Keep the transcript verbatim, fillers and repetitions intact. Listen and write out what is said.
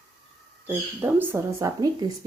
તો એકદમ સરસ આપણી ક્રિસ્પી.